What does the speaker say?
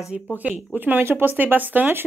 Porque ultimamente eu postei bastante.